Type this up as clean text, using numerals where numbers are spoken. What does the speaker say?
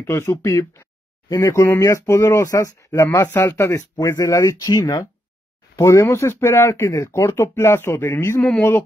De su PIB, en economías poderosas, la más alta después de la de China. Podemos esperar que en el corto plazo, del mismo modo